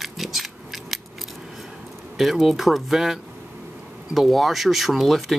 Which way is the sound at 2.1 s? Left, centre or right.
Centre.